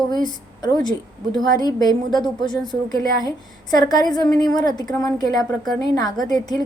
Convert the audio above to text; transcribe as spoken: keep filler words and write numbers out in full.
चोवीस रोजी बुधवारी बेमुदत उपोषण सुरू केले आहे. सरकारी जमिनीवर अतिक्रमण केल्याप्रकरणी नागद येथील.